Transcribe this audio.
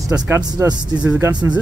Diese ganzen